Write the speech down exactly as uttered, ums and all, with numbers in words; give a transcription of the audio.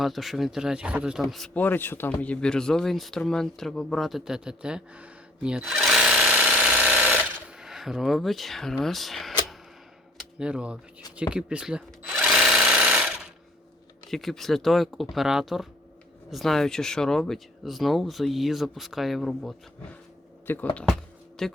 Багато що в інтернеті хтось там спорить, що там є бірюзовий інструмент, треба брати, Т Т Т. Ні. Робить, раз. Не робить. Тільки після. Тільки після того, як оператор, знаючи, що робить, знову її запускає в роботу. Тільки так.